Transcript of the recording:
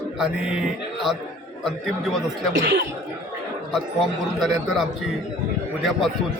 आणि आज अंतिम दिवस असल्यामुळे आज फॉर्म भरून झाल्यानंतर आमची उद्यापासून.